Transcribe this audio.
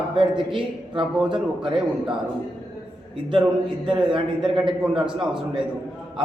అభ్యర్థికి ప్రపోజల్ ఒక్కరే ఉంటారు. ఇద్దరు అంటే ఇద్దరి కంటే ఎక్కువ ఉండాల్సిన అవసరం లేదు.